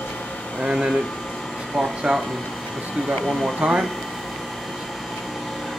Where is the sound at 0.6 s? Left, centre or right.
Centre.